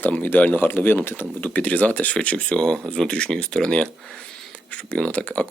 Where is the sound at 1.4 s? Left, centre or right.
Left.